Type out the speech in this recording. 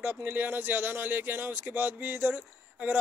अपने ले आना, ज़्यादा ना लेके आना। उसके बाद भी इधर अगर।